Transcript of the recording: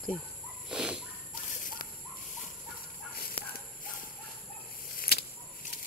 Sí.